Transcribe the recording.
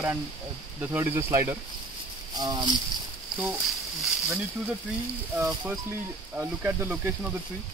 And the third is a slider. So when you choose a tree, firstly look at the location of the tree.